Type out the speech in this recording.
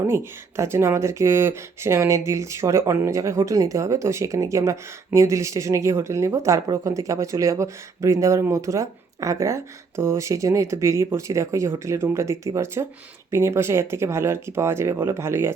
নেই, তার জন্য আমাদেরকে মানে দিল্লি শহরে অন্য জায়গায় হোটেল নিতে হবে। তো সেখানে গিয়ে আমরা নিউ দিল্লি স্টেশনে গিয়ে হোটেল নেব, তারপর ওখান থেকে আবার চলে যাবো বৃন্দাবন, মথুরা, আগ্রা। তো সেই জন্য এই তো বেরিয়ে পড়ছি। দেখো এই যে হোটেলের রুমটা দেখতেই পাচ্ছ, বিনা পয়সায় এর থেকে ভালো আর কি পাওয়া যাবে বলো, ভালোই আছে।